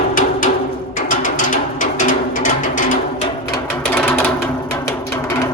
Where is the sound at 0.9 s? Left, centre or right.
Left.